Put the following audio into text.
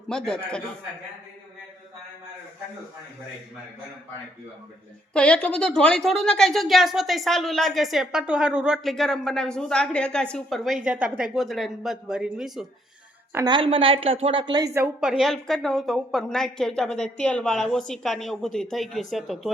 મદદ કરી. ઠંડુ પાણી ભરાઈ ગયું મારે ગરમ પાણી પીવા બદલે. તો એટલું બધું ઢોળી થોડું ને કઈ, જો ગેસ હોતે ચાલુ લાગે છે. પટુ હારું રોટલી ગરમ બનાવીશું. હું તો આગળ અગાસી ઉપર વહી જતા બધા ગોદડા ને બધ ભરીને વીસું. અને હાલ મને આટલા થોડાક લઈ જાવ ઉપર, હેલ્પ કરીને હું તો ઉપર નાખી ત્યાં બધા તેલવાળા ઓશિકા ને એવું બધું થઈ ગયું છે તો.